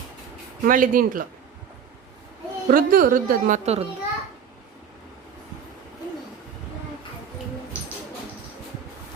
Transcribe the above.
మళ్ళీ దీంట్లో రుద్దు రుద్దు, అది మొత్తం రుద్దు.